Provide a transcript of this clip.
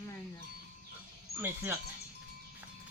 ไม่เสือก